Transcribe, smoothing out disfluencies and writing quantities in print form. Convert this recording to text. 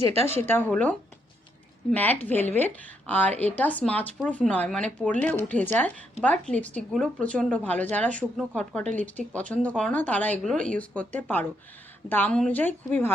যেটা সেটা হলো ম্যাট ভেলভেট, আর এটা স্মাচ প্রুফ নয়, মানে পরলে উঠে যায়, বাট লিপস্টিকগুলো প্রচণ্ড ভালো। যারা শুকনো খটখটে লিপস্টিক পছন্দ করো না তারা এগুলো ইউজ করতে পারো, দাম অনুযায়ী খুবই ভালো।